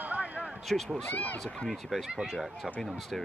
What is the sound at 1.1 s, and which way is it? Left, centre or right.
Speech, left.